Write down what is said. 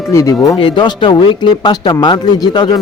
দিব। এই 10টা উইকলি 5টা মান্থলি জেতার জন্য।